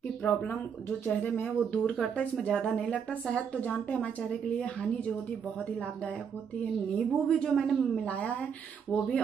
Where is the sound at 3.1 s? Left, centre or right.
Left.